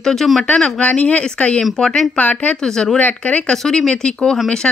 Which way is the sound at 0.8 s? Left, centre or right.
Left.